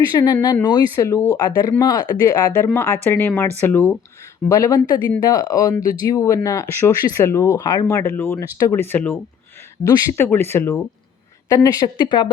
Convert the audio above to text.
ಮನುಷ್ಯನನ್ನು ನೋಯಿಸಲು, ಅಧರ್ಮ ಆಚರಣೆ ಮಾಡಿಸಲು, ಬಲವಂತದಿಂದ ಒಂದು ಜೀವವನ್ನು ಶೋಷಿಸಲು, ಹಾಳು ಮಾಡಲು, ನಷ್ಟಗೊಳಿಸಲು, ದೂಷಿತಗೊಳಿಸಲು, ತನ್ನ ಶಕ್ತಿ ಪ್ರಾಬಲ್ಯ.